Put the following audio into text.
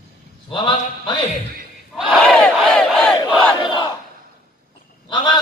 Selamat pagi. Selamat.